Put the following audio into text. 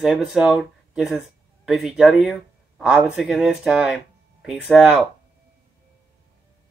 Episode. This is Busy W. I will see you next time. Peace out.